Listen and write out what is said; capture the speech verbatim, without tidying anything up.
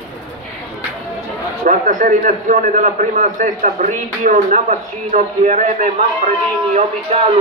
Quarta serie in azione dalla prima alla sesta, Brivio, Navacino, Chiereme, Manfredini, Obicalu.